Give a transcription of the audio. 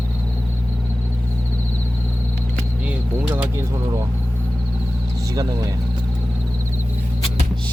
이 고무장갑 낀 손으로 시간 넘어에.